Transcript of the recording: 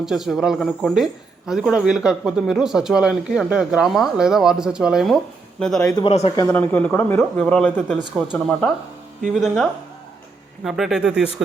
చేసి వివరాలు కనుక్కోండి. అది కూడా వీలు కాకపోతే మీరు సచివాలయానికి, అంటే గ్రామ లేదా వార్డు సచివాలయము లేదా రైతు భరోసా కేంద్రానికి వెళ్ళి కూడా మీరు వివరాలు అయితే తెలుసుకోవచ్చు అనమాట. ఈ విధంగా అప్డేట్ అయితే.